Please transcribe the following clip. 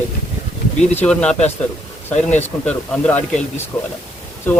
వీధి చివరిని ఆపేస్తారు, సైరన్ వేసుకుంటారు, అందరూ ఆడికెళ్ళి తీసుకోవాలి. సో.